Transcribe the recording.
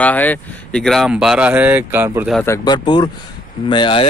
है, ये ग्राम 12 है, कानपुर देहात अकबरपुर में आया।